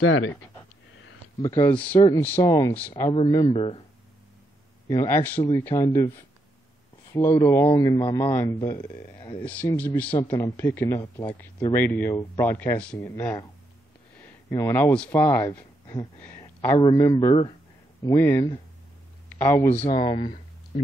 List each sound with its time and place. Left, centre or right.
0.0 s speech: left
1.4 s speech: centre
4.8 s speech: centre
12.5 s speech: centre
14.5 s speech: centre
19.7 s speech: left